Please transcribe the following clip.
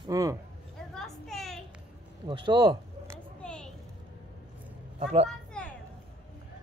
Eu gostei. Gostou? Gostei. Tá fazendo.